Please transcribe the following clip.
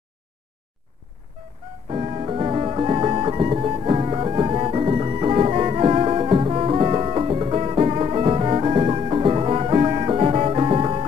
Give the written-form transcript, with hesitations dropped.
(no speech)